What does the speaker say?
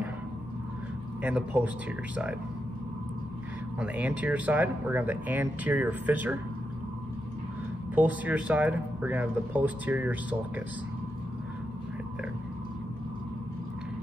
And the posterior side. On the anterior side, we're gonna have the anterior fissure. Posterior side, we're gonna have the posterior sulcus right there.